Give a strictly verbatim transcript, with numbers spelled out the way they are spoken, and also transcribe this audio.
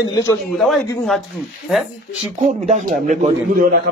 In relationship with her. Why are you giving her attitude? Eh? She called me. That's why I'm recording.